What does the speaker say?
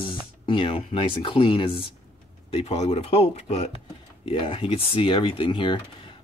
You know, nice and clean as they probably would have hoped, but yeah, you can see everything here.